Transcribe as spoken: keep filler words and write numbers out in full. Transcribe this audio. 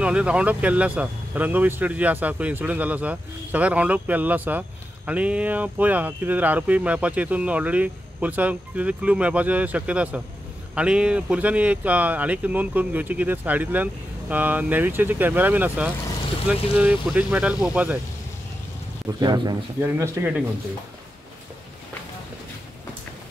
Already round up केल्लें आसा. Rangavi street जी आसा खंय इन्सिडंट जालो आसा सगळें रावंड अप केल्लो आसा आनी पळोवया कितें तरी आरोपी मेळपाचे हितून ऑलरेडी पुलिसांक कितें तरी क्लू मेळपाचे शक्यता आसा. आनी पुलिसांनी एक आनी एक नोंद करून घेवची कितें सायडींतल्यान नेवीचे जे कॅमेरा बीन आसा तितूंतल्यान कितें फुटेज मेळटा जाल्यार पळोवपा जाय. We are investigating on it.